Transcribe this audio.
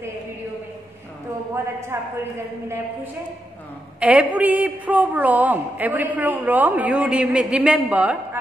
Video में तो बहुत अच्छा आपको रिजल्ट मिला है, खुश है? Every problem you remember.